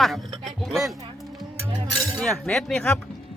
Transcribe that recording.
กุ้งเต้น เนี่ยเน็ตนี่ครับ